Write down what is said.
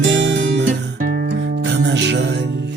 Та, на жаль.